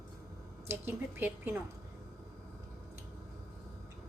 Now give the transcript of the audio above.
อยากกินเผ็ดๆพี่น้อง